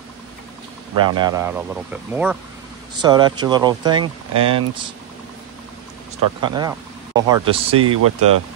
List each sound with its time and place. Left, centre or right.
0.9 s speech: centre
6.4 s speech: centre
7.8 s speech: right